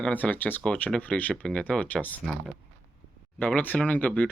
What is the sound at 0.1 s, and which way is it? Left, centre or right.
Speech, left.